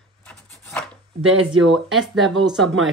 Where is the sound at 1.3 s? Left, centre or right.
Right.